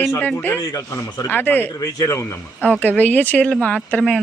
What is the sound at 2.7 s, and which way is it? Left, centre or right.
A woman's voice, left.